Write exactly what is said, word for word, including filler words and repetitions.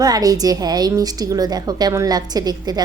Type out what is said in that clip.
আর এই যে হ্যাঁ, এই মিষ্টিগুলো দেখো কেমন লাগছে দেখতে। দেখো।